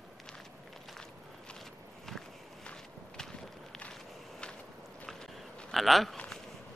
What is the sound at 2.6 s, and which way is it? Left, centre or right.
Walk, centre.